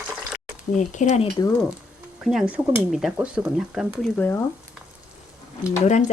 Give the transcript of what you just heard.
네, 계란에도 그냥 소금입니다. 꽃소금 약간 뿌리고요. 노란자.